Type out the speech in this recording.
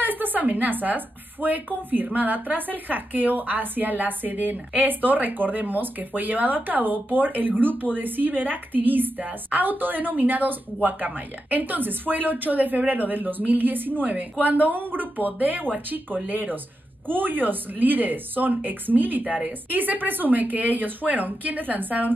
Estas amenazas fue confirmada tras el hackeo hacia la Sedena. Esto, recordemos que fue llevado a cabo por el grupo de ciberactivistas autodenominados Guacamaya. Entonces, fue el 8 de febrero del 2019 cuando un grupo de huachicoleros cuyos líderes son exmilitares y se presume que ellos fueron quienes lanzaron